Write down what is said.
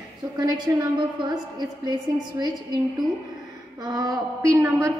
So connection number first is placing switch into pin number.